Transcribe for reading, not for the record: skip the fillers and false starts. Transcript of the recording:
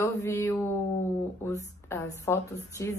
Eu vi as fotos teaser.